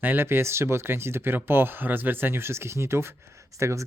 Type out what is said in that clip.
Najlepiej jest szybę odkręcić dopiero po rozwierceniu wszystkich nitów, z tego